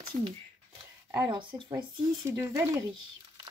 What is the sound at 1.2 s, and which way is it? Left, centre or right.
Speech, right.